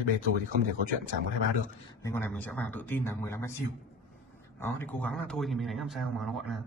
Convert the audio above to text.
Bệt rồi thì không thể có chuyện trả 1 2 3 được, nên con này mình sẽ vào tự tin là 15 cái xỉu. Đó thì cố gắng là thôi thì mình đánh làm sao mà nó gọi là.